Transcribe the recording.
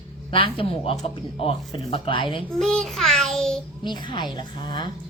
ล้างจมูกออกก็เป็นออกเป็นบักหลายเลย มีไข่ มีไข่เหรอคะ?